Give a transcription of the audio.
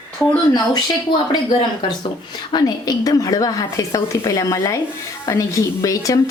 થોડું નવશેકું આપણે ગરમ કરશું અને એકદમ હળવા હાથે સૌથી પહેલાં મલાઈ અને ઘી 2 ચમચી.